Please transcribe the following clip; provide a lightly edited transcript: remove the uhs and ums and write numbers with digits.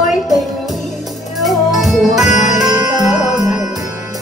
Tình yêu của ngày thơ ngày.